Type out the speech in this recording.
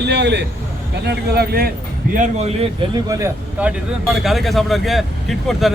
ಎಲ್ಲಿ ಆಗಲಿ, ಕರ್ನಾಟಕದಲ್ಲಾಗಲಿ, ಬಿಹಾರ್ಗೆ ಹೋಗಲಿ, ಡೆಲ್ಲಿಗೆ ಹೋಗಲಿ, ಕಾರ್ಡ್ ಇದ್ರೆ ಗಾರೆ ಕೆಲಸ ಮಾಡೋರಿಗೆ ಕಿಟ್ ಕೊಡ್ತಾರೆ.